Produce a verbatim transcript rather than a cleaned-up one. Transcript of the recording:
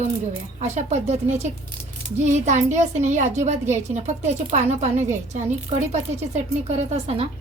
घेऊया. अशा पद्धतीने याची जी ही दांडी असते ना, ही अजिबात घ्यायची नाही, फक्त याची पानं पानं घ्यायची. आणि कढीपत्त्याची चटणी करत असताना.